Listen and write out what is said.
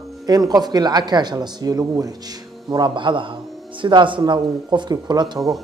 In qofkii lacag kaasha la siiyo, lagu wareejiyo muraabaxada ahaa, sidaasna uu qofkii kula tago.